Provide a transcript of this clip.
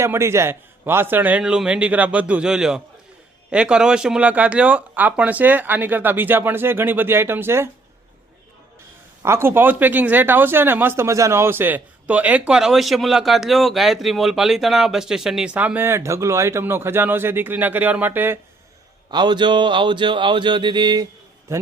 મળી જાય. વાસણ, હેન્ડલૂમ, હેન્ડીક્રાફ્ટ બધું જોઈ લો. એકવાર અવશ્ય મુલાકાત લ્યો. આ પણ છે, આની કરતાં બીજા પણ છે, ઘણી બધી આઈટમ છે. આખું pouch packing set આવશે અને મસ્ત મજાનું આવશે. તો એકવાર અવશ્ય મુલાકાત લ્યો, ગાયત્રી મોલ, પાલીતાણા બસ સ્ટેશનની સામે. ઢગલો આઈટમનો ખજાનો છે દીકરીના કરિયર માટે. આવજો, આવજો, આવજો દીદી.